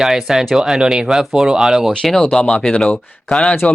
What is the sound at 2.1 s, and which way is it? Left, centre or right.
Speech, centre.